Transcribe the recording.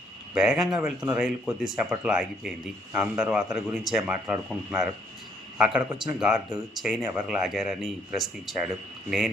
వేగంగా వెళ్తున్న రైలు కొద్దిసేపట్లో ఆగిపోయింది. అందరూ అతడి గురించే మాట్లాడుకుంటున్నారు. అక్కడికొచ్చిన గార్డు చైన్ ఎవరు లాగారని ప్రశ్నించాడు. నేను.